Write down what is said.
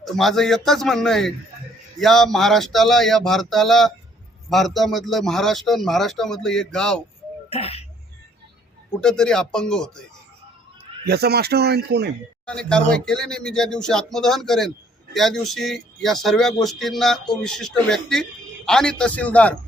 तर माझं एकच म्हणणं आहे, या महाराष्ट्राला, या भारताला, भारतामधलं महाराष्ट्र आणि महाराष्ट्रामधलं एक गाव कुठंतरी अपंग होतंय. याचा मास्टर माइंड कोण आहे? आणि कारवाई केली नाही, मी ज्या दिवशी आत्मदहन करेन त्या दिवशी या सर्व गोष्टींना तो विशिष्ट व्यक्ती आणि तहसीलदार.